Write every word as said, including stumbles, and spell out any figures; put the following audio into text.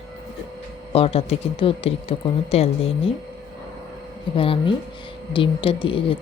পরোটাতে কিন্তু অতিরিক্ত কোনো তেল দিইনি। এবার আমি ডিমটা দিয়ে।